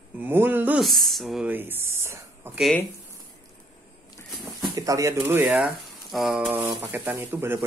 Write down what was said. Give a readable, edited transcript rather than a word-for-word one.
Mulus, wis. Oke. Kita lihat dulu ya. Paketannya itu benar-benar.